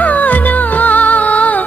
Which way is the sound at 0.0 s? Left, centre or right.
Left.